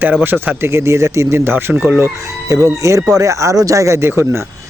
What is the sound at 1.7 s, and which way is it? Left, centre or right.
Chicken, centre.